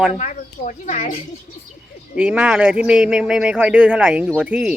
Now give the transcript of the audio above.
มาโกรธที่ไหน ดีมากเลยที่ไม่ค่อยดื้อเท่าไหร่ยังอยู่กับที่